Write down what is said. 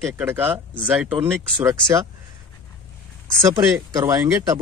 एकड़ का जाइटोनिक सुरक्षा स्प्रे करवाएंगे।